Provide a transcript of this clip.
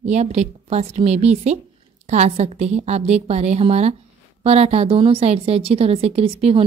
या ब्रेकफास्ट में भी इसे खा सकते हैं। आप देख पा रहे हैं हमारा पराठा दोनों साइड से अच्छी तरह से क्रिस्पी होने।